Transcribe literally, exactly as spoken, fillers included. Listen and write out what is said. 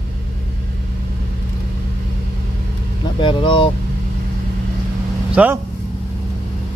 Not bad at all. So,